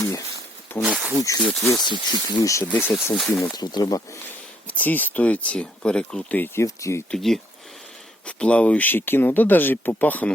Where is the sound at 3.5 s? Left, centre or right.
Left.